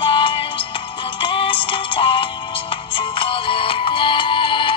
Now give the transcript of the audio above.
Lives, the best of times, through color glass.